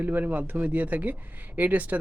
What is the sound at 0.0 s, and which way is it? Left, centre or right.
Speech, right.